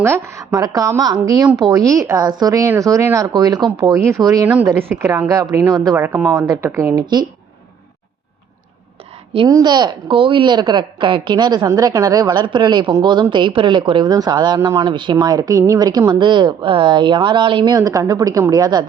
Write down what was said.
மறக்காமல் அங்கேயும் போய் சூரியனார் கோவிலுக்கும் போய் சூரியனும் தரிசிக்கிறாங்க அப்படின்னு வந்து வழக்கமாக வந்துட்டுருக்கு. இன்னைக்கு இந்த கோவிலில் இருக்கிற கிணறு, சந்திர கிணறு வளர்ப்பிறலை பொங்குவதும் தேய்பிறலை குறைவதும் சாதாரணமான விஷயமா இருக்குது. இன்னி வரைக்கும் வந்து யாராலையுமே வந்து கண்டுபிடிக்க முடியாத.